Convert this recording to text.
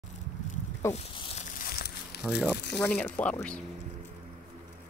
Oh. Hurry up. We're running out of flowers.